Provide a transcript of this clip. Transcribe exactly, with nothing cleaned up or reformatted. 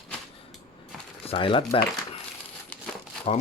สายรัดแบต